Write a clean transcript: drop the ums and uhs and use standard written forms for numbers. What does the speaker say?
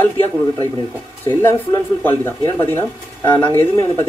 குவாலிட்டியாக கொடுக்க ட்ரை பண்ணியிருக்கோம். ஸோ எல்லாமே full and full quality தான். ஏன்னு பார்த்தீங்கன்னா நாங்கள் எதுவுமே வந்து.